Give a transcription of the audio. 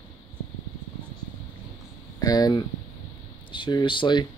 And seriously?